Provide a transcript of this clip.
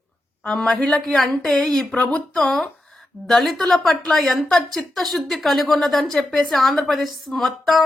ఆ మహిళకి. అంటే ఈ ప్రభుత్వం దళితుల పట్ల ఎంత చిత్తశుద్ధి కలిగి ఉన్నదని చెప్పేసి ఆంధ్రప్రదేశ్ మొత్తం.